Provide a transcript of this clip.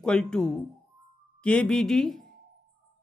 Equal to KBD।